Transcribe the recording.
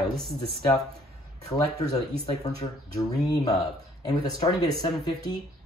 This is the stuff collectors of Eastlake Furniture dream of. And with a starting bid of $750,